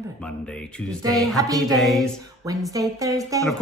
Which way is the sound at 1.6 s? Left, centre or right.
Centre.